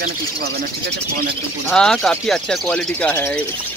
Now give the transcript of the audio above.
हाँ, काफ़ी अच्छा क्वालिटी का है।